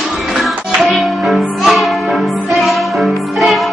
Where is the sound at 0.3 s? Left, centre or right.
Centre.